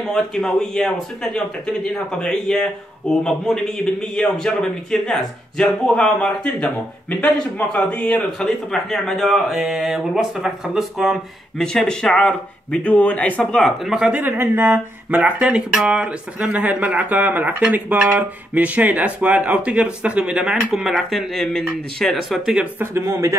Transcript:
مواد كيماوية. وصفتنا اليوم تعتمد انها طبيعية ومضمونه 100% ومجربه من كثير ناس، جربوها وما راح تندموا. بنبلش بمقادير الخليط اللي راح نعمله والوصفه اللي راح تخلصكم من شيب الشعر بدون اي صبغات. المقادير اللي عندنا ملعقتين كبار، استخدمنا هاي الملعقه، ملعقتين كبار من الشاي الأسود، أو تقدر تستخدموا إذا ما عندكم ملعقتين من الشاي الأسود تقدر تستخدموا.